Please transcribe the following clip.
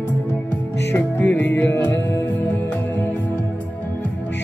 शुक्रिया।